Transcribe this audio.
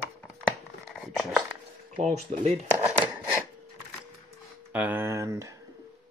We just close the lid and